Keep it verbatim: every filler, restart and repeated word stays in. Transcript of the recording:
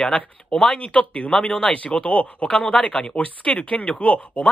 ではなく、お前にとって旨味のない仕事を他の誰かに押し付ける権力をお前。